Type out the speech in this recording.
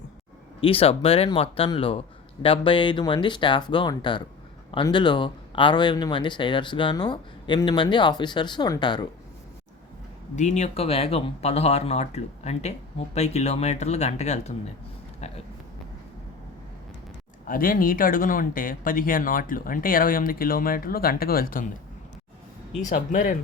ఈ సబ్మెరైన్ మొత్తంలో 75 మంది స్టాఫ్గా ఉంటారు. అందులో 68 మంది సైలర్స్ గాను, 8 మంది ఆఫీసర్స్ ఉంటారు. దీని యొక్క వేగం 16 నాట్లు, అంటే 30 కిలోమీటర్లు గంటకు వెళ్తుంది. అదే నీటి అడుగున ఉంటే 15 నాట్లు, అంటే 28 కిలోమీటర్లు గంటకు వెళ్తుంది. ఈ సబ్మెరైన్.